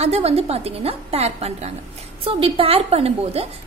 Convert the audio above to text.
அதை வந்து பார்த்தீங்கன்னா பேர் பண்ணுறாங்க. ஸோ அப்படி பேர் பண்ணும்போது